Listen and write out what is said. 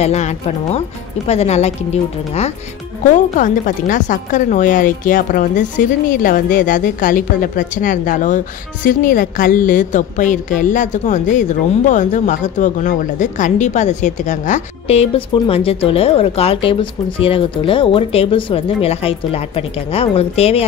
எல்லாம் ஆட் பண்ணுவோம். இப்போ அதை நல்லா கிண்டி விட்ருங்க. கோவக்காய் வந்து பார்த்திங்கன்னா சர்க்கரை நோயாளிக்கு, அப்புறம் வந்து சிறுநீரில் வந்து ஏதாவது கழிப்பதில் பிரச்சனை இருந்தாலோ, சிறுநீரில் கல் தொப்பை இருக்குது எல்லாத்துக்கும் வந்து இது ரொம்ப வந்து மகத்துவ குணம் உள்ளது. கண்டிப்பாக அதை சேர்த்துக்கோங்க. டேபிள் ஸ்பூன் மஞ்சத்தூள், ஒரு 1/4 டேபிள் ஸ்பூன் சீரகத்தூள், 1 டேபிள் ஸ்பூன் வந்து மிளகாய் தூள் ஆட் பண்ணிக்கோங்க. உங்களுக்கு தேவையான.